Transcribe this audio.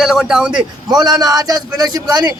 నెలకొంటా ఉంది. మౌలానా ఆజాద్ ఫెలోషిప్ కానీ